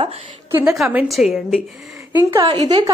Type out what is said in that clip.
కింద కమెంట్ చేయండి. ఇంకా ఇదే.